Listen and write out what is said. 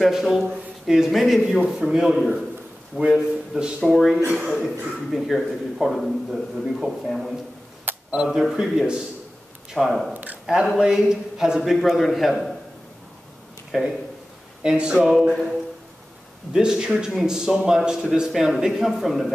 Special is many of you are familiar with the story, if you've been here, if you're part of the New Hope family, of their previous child. Adelaide has a big brother in heaven. Okay? And so this church means so much to this family. They come from Nevada.